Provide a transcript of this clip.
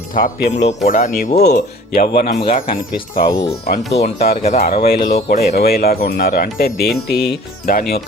వృద్ధాప్యంలో కూడా నీవు యవ్వనంగా కనిపిస్తావు అంటూ ఉంటారు కదా. 60లలో కూడా 20లాగా ఉన్నారు అంటే దేంటి దాని యొక్క